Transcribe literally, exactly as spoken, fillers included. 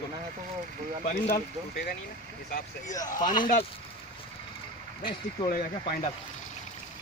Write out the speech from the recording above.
पानी डाल, टूटेगा नहीं ना हिसाब से। पानी डाल। नहीं स्टिक तोड़ेगा क्या? पानी डाल।